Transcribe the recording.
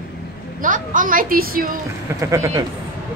Not on my tissue, please.